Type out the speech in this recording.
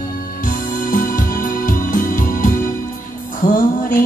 これ。